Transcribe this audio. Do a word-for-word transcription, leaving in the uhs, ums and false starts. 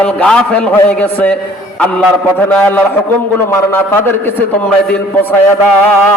গাফেল হয়ে গেছে, আল্লাহর পথে না, আল্লাহর হুকুমগুলো মানে না, তাদের কাছে তোমরা দিন পৌঁছাইয়া দাও।